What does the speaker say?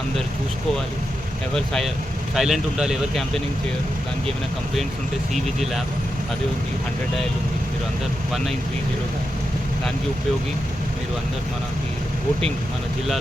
అందరు చూసుకోవాలి. ఎవరు సైలెంట్ ఉండాలి, ఎవరు క్యాంపెయినింగ్ చేయరు. దానికి ఏమైనా కంప్లైంట్స్ ఉంటే సివిజిల్ యాప్ అదే ఉంది, 100 డయల్ ఉంది. మీరు అందరు 1930 దానికి ఉపయోగి మీరు అందరు మనకి ఓటింగ్ మన జిల్లాలో.